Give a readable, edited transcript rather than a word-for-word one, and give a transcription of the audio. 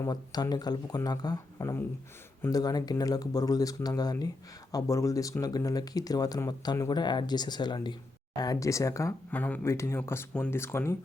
మొత్తాన్ని కలుపుకున్నాక మనం ముందుగానే గిన్నెలోకి బొరుగులు తీసుకున్నాం కదండి, ఆ బొరుగులు తీసుకున్న గిన్నెలోకి తర్వాత మొత్తాన్ని కూడా యాడ్ చేసేసేయాలండి. యాడ్ చేశాక మనం వీటిని ఒక స్పూన్ తీసుకొని.